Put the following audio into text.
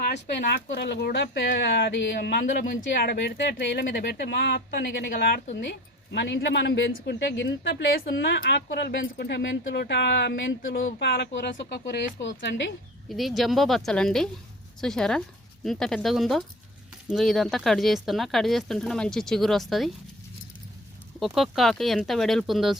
పాసిపోయిన ఆకుకూరలు కూడా అది మందుల ముంచి ఆడ పెడితే, ట్రైల మీద పెడితే మొత్తం నిగనిగలాడుతుంది. మన ఇంట్లో మనం పెంచుకుంటే, గింత ప్లేస్ ఉన్న ఆకుకూరలు పెంచుకుంటే మెంతులు, పాలకూర, సుక్కకూర వేసుకోవచ్చండి. ఇది జంబో బచ్చలండి. చూసారా ఎంత పెద్దగా ఉందో. ఇంకో ఇదంతా కట్ చేస్తున్నా. కట్ చేస్తుంటేనే మంచి చిగురు వస్తుంది. ఒక్కొక్క ఆకు ఎంత వెడల్పు ఉందో.